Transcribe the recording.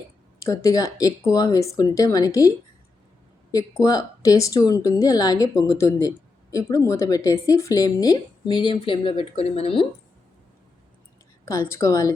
కొద్దిగా ఎక్కువ వేసుకుంటే మనకి ఎక్కువ టేస్ట్ ఉంటుంది, అలాగే పొంగుతుంది. ఇప్పుడు మూత పెట్టేసి ఫ్లేమ్ని మీడియం ఫ్లేమ్లో పెట్టుకొని మనము కాల్చుకోవాలి.